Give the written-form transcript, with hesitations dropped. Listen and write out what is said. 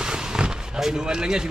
Duwan lang yan.